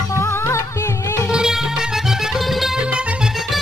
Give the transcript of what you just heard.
पाके।